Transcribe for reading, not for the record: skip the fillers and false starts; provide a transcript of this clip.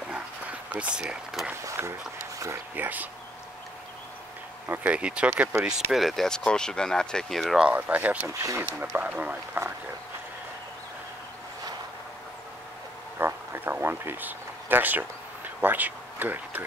Now. Good sit. Good, good, good. Yes. Okay, he took it, but he spit it. That's closer than not taking it at all. If I have some cheese in the bottom of my pocket. Oh, I got one piece. Dexter, watch. Good, good.